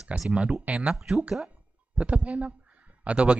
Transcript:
Kasih madu enak juga, tetap enak. Atau bagi